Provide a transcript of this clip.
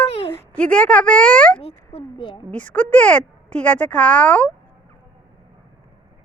কি দিয়ে খাবে? বিস্কুট দিয়ে। বিস্কুট দিয়ে? ঠিক আছে, খাও।